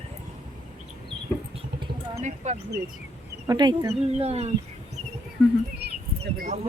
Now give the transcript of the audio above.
অনেক পাক ঘুরেছি। ওটাই তো। হুম।